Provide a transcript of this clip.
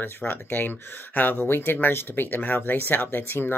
Throughout the game. However, we did manage to beat them. However, they set up their Team